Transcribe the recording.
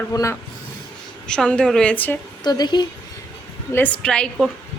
না সন্দেহ রয়েছে। তো দেখি, let's try.